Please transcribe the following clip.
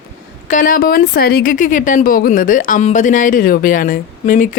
കലാഭവൻ സരിഗയ്ക്ക് കിട്ടാൻ പോകുന്നത് 50,000 രൂപയാണ്. മിമിക്രി.